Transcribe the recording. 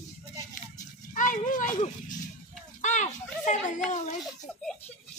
આ હું વાગ્યું? આ સાયકલ લેવા વાગ્યું.